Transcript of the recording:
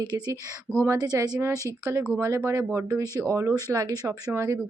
রেখেছি, ঘুমাতে চাইছি না। শীতকালে ঘুমালে পরে বড্ড বেশি অলস লাগে সবসময়।